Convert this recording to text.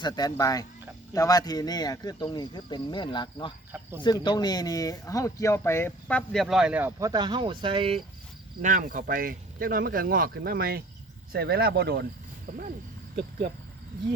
Standby ครับ แต่ว่าทีนี้คือตรงนี้คือเป็น main หลักเนาะ ครับต้น ซึ่งตรงนี้นี่เฮาเกี่ยวไปปั๊บเรียบร้อยแล้วเพราะถ้าเฮาใส่น้ำเข้าไปจักหน่อยมันก็งอกขึ้นมาใหม่ใช้เวลาบ่โดน ประมาณเกือบเกือบ